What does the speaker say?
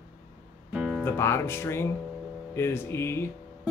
The bottom string is E.